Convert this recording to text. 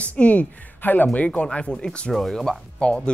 SE hay là mấy con iPhone XR các bạn, to.